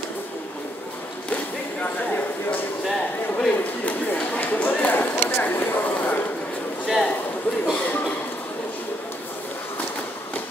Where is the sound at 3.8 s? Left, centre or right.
Left.